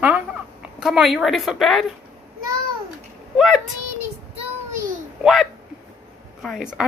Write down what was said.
Huh? Come on, you ready for bed? No. What? What? Guys, I